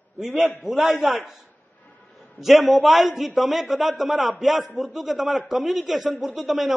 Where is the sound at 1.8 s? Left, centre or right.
Left.